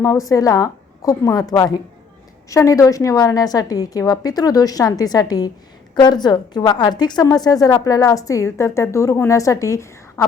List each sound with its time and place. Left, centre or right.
0.0 s a woman's voice: centre